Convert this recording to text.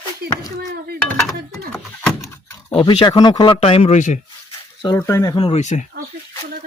শীতের সময় অফিস বন্ধ থাকবে না? অফিস এখনো খোলার টাইম রয়েছে, চালুর টাইম এখনো রয়েছে। অফিস খোলা।